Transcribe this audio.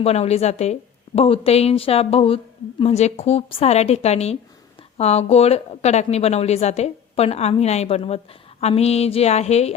बनवली जाते. बहुतेंशा म्हणजे खूप साऱ्या ठिकाणी गोड कडाकणी बनवली जाते, पण आम्ही नाही बनवत. आम्ही जे आहे.